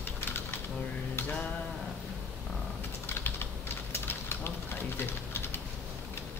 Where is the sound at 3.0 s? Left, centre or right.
Left.